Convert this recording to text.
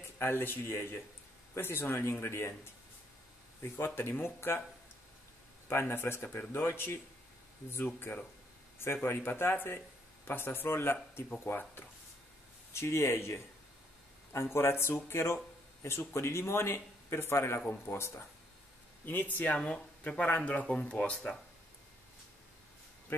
Alle ciliegie. Questi sono gli ingredienti: ricotta di mucca, panna fresca per dolci, zucchero, fecola di patate, pasta frolla tipo 4, ciliegie, ancora zucchero e succo di limone per fare la composta. Iniziamo preparando la composta.